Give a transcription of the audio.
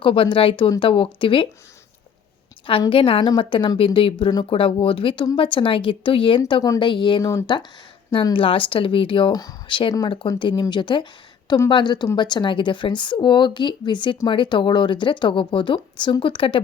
ಬಂದ್ರಾಯ್ತು ಅಂತ ಹೋಗ್ತೀವಿ. ಹಾಗೆ ನಾನು ಮತ್ತು ನಮ್ಮ ಬಿಂದು ಇಬ್ಬರೂ ಕೂಡ ಹೋದ್ವಿ. ತುಂಬ ಚೆನ್ನಾಗಿತ್ತು. ಏನು ತೊಗೊಂಡೆ ಏನು ಅಂತ ನಾನು ಲಾಸ್ಟಲ್ಲಿ ವೀಡಿಯೋ ಶೇರ್ ಮಾಡ್ಕೊತೀನಿ ನಿಮ್ಮ ಜೊತೆ. ತುಂಬ ಅಂದರೆ ತುಂಬ ಚೆನ್ನಾಗಿದೆ ಫ್ರೆಂಡ್ಸ್. ಹೋಗಿ ವಿಸಿಟ್ ಮಾಡಿ ತೊಗೊಳ್ಳೋರಿದ್ರೆ ತೊಗೋಬೋದು. ಸುಂಕದಕಟ್ಟೆ.